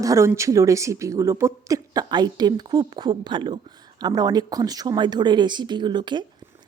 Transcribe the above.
অসাধারণ ছিল রেসিপিগুলো, প্রত্যেকটা আইটেম খুব খুব ভালো। আমরা অনেকক্ষণ সময় ধরে রেসিপিগুলোকে।